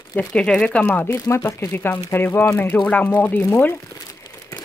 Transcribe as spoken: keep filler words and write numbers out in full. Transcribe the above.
De ce que j'avais commandé, du moins parce que j'ai comme, vous allez voir, mais j'ouvre l'armoire des moules.